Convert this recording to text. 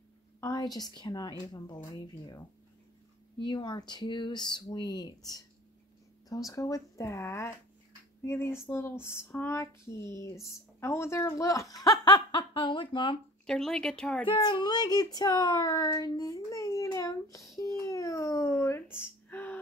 I just cannot even believe you. You are too sweet. Those go with that. Look at these little sockies. Oh, they're little. Look, Mom. They're legitards. They're legitards. Look at how cute.